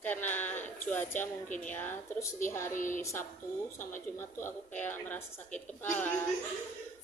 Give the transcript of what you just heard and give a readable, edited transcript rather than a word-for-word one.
Karena cuaca mungkin ya. Terus di hari Sabtu sama Jumat tuh aku kayak merasa sakit kepala.